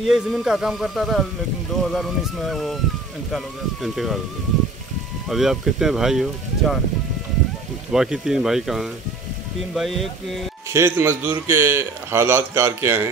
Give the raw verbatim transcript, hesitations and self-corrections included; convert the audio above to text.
ये ज़मीन का काम करता था, लेकिन दो हज़ार उन्नीस में वो इंतकाल हो गया। इंतकाल हो गया। अभी आप कितने भाई हो? चार। बाकी तीन भाई कहाँ हैं? तीन भाई, एक खेत मजदूर के हालात कार क्या हैं?